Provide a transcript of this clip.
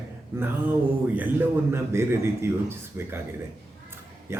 ನಾವು ಎಲ್ಲವನ್ನ ಬೇರೆ ರೀತಿ ಯೋಚಿಸಬೇಕಾಗಿದೆ.